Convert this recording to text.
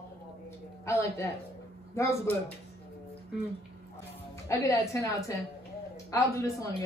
I like that. That was good. I get that 10 out of 10. I'll do this one again.